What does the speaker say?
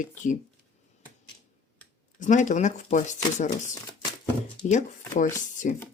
Житті. Знаєте, вона як в пастці зараз. Як в пастці.